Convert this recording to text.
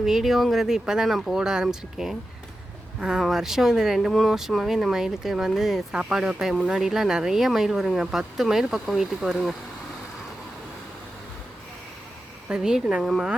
வீடியோங்கிறது இப்போ தான் நான் போட ஆரம்பிச்சிருக்கேன். வருஷம் இது 2-3 வருஷமாகவே இந்த மயிலுக்கு வந்து சாப்பாடு வைப்பேன். முன்னாடிலாம் நிறைய மயில் வருங்க, 10 மயில் பக்கம் வீட்டுக்கு வருங்க. இப்போ வீடு நாங்கள்.